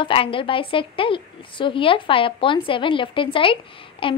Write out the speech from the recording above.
Of angle bisector. So here 5 upon 7 left hand side,